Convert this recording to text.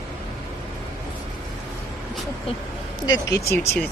Look at you two.